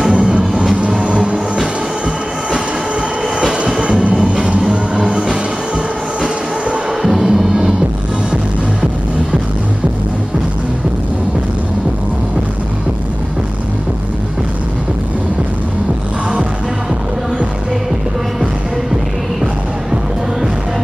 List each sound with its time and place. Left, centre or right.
0.1 s music: right
1.0 s vehicle: right
3.4 s music: centre
5.0 s music: centre
7.0 s music: centre